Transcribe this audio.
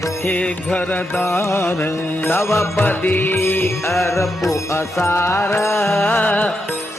हे घरदार. तव पदी अर्पु असार.